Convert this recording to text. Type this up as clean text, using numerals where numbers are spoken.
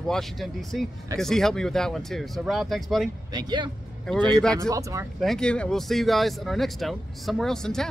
Washington, D.C., because he helped me with that one too. So Rob, thanks, buddy. Thank you. And we're going to get back to Baltimore. Thank you. And we'll see you guys on our next Don't somewhere else in town.